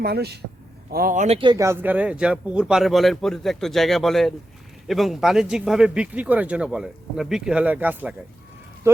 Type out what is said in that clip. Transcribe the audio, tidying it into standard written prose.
মানুষ অনেকে গাছ গাড়ে, যা পুকুর পাড়ে বলেন, পরিত্যক্ত জায়গা বলেন, এবং বাণিজ্যিকভাবে বিক্রি করার জন্য বলেন না, বিক্রি হলে গাছ লাগায়। তো।